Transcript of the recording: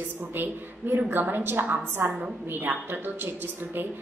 చేసుకుంటే, మీరు గమనించిన అంశాలను మీ డాక్టర్తో చర్చిస్తుంటే.